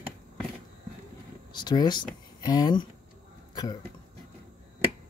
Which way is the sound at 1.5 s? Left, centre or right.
Centre.